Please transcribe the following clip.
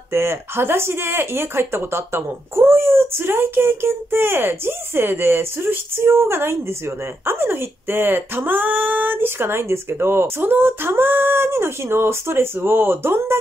って、裸足で家帰ったことあったもん。こういう辛い経験って人生でする必要がないんですよね。雨の日ってたまにしかないんですけど、そのたまにの日のストレスをどんだ